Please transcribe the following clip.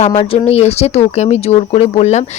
আমার জন্যই এসছে, তো ওকে আমি জোর করে বললাম।